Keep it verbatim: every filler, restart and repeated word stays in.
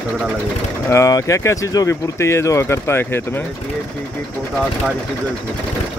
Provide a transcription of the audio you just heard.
तगड़ा लगेगा। आ, क्या क्या चीज़ों की पूर्ति ये जो करता है खेत में? D A P की, पोटाश, सारी चीज़ों की पूर्ति करता।